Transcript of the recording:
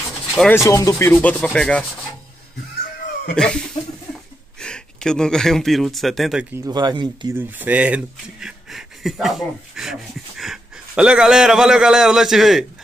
Bora ver se o homem do peru bota pra pegar. Que eu não ganhei um peru de 70 quilos, vai mentir do inferno. Tá bom, tá bom. Valeu, galera, nós te vê.